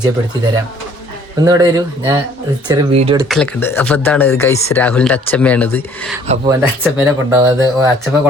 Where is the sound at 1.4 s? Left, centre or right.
Centre.